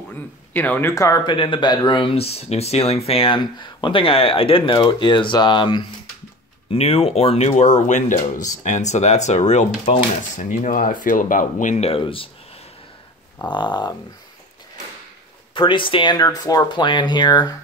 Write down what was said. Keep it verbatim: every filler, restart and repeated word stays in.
You know, new carpet in the bedrooms, new ceiling fan. One thing I, I did note is um, new or newer windows, and so that's a real bonus. And you know how I feel about windows. Um, pretty standard floor plan here.